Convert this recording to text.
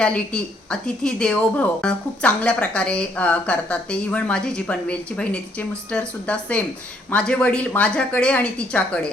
अतिथी देवो भव खूप चांगल्या प्रकारे करतात ते. इव्हन माझी जी पनवेलची बहीण आहे, तिचे मिस्टरसुद्धा सेम. माझे वडील माझ्याकडे आणि तिच्याकडे.